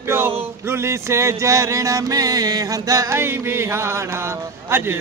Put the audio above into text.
پيو. رلي سيج رڻ ۾ هنڌ ۽ ويهاڻا اڄ.